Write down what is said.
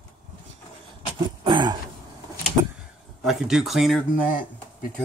I could do cleaner than that because